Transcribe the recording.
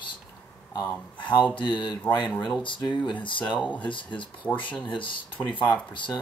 How did Ryan Reynolds do in his sale, his portion, his 25%?